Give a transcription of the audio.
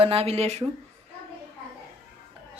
બનાવી લેશું.